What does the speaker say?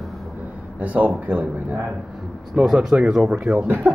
It's overkilling right now. There's no such thing as overkill.